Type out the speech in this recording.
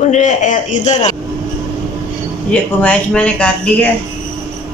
इधर ये पैमाइश मैंने कर ली है।